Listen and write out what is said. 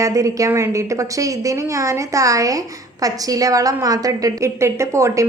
അതിരിക്കാൻ വേണ്ടിയിട്ട്. പക്ഷേ ഇതിന് ഞാൻ താഴെ പച്ചില വളം മാത്രം ഇട്ടിട്ട് പോട്ടിംഗ്.